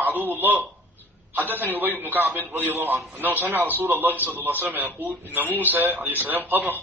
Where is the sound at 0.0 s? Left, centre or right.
Right.